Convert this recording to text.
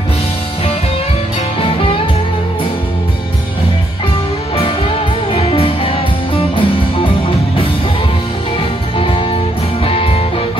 (no speech)